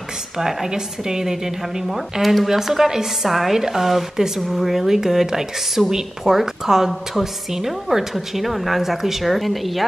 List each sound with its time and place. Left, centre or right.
0.4 s a woman's voice: centre